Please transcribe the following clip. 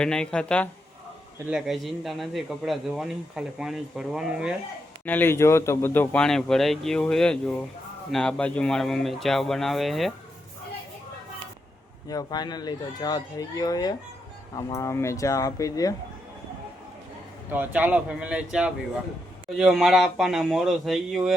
નાખ્યા હતા, એટલે કઈ ચિંતા નથી કપડાં ધોવાની, ખાલી પાણી જ ભરવાનું છે. ફાઇનલી જો તો બધું પાણી ભરાઈ ગયું છે જો. અને આ બાજુ મારા મમ્મી ચા બનાવે છે. જો ફાઇનલી તો ચા થઈ ગયો છે. આમાં અમે ચા આપી દે. તો ચાલો ફેમિલી, ચા પીવા. જો મારા આપવાના મોડું થઈ ગયું.